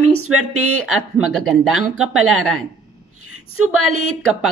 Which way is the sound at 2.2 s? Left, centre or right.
Right.